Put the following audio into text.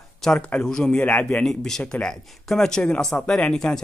ترك الهجوم يلعب يعني بشكل عادي. كما تشاهدون أساطير يعني كانت.